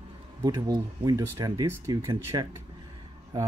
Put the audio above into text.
Bootable Windows 10 disk. You can check.